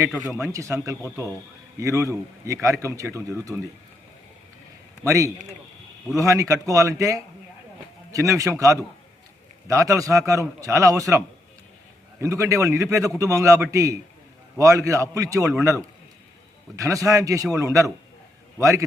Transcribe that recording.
అనేటువంటి మంచి సంకల్పంతో ఈరోజు ఈ కార్యక్రమం చేయటం జరుగుతుంది. మరి గృహాన్ని కట్టుకోవాలంటే చిన్న విషయం కాదు, దాతల సహకారం చాలా అవసరం. ఎందుకంటే వాళ్ళు నిరుపేద కుటుంబం కాబట్టి వాళ్ళకి అప్పులు ఇచ్చేవాళ్ళు ఉండరు, ధన సహాయం చేసేవాళ్ళు ఉండరు. వారికి.